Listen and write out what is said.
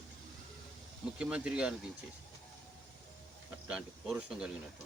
ముఖ్యమంత్రి గారిని దించేసి అట్లాంటి పౌరుషం కలిగినటువంటి.